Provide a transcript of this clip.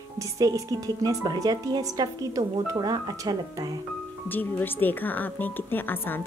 जिससे इसकी थिकनेस बढ़ जाती है स्टफ़ की, तो वो थोड़ा अच्छा लगता है। जी व्यूअर्स, देखा आपने कितने आसान।